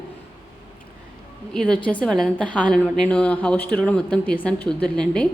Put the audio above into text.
ఇది వచ్చేసి వాళ్ళదంతా హాల్ అనమాట. నేను హౌస్ టూర్ కూడా మొత్తం తీసాను, చూద్దురులేండి.